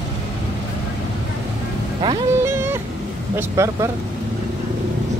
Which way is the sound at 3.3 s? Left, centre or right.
Centre.